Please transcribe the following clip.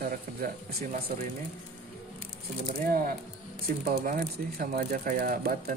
Cara kerja mesin laser ini sebenarnya simpel banget sih, sama aja kayak button.